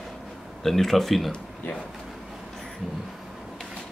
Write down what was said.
The Nutrafin. Yeah.